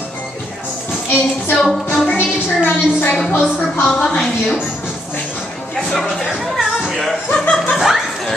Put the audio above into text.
And so don't forget to turn around and strike a pose for Paul behind you.